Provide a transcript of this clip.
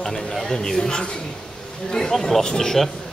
And in other news, from Gloucestershire.